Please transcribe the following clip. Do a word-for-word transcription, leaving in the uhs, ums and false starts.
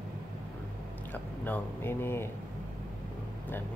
ครับน้องเน่เน่ นั่น